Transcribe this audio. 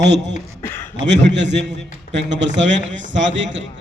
Aamir fitness gym trunk number 7, Sadiq.